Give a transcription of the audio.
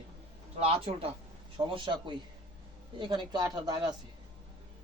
চলো আঁচলটা সমস্যা কই, এখানে একটু আঠা দাগ আছে।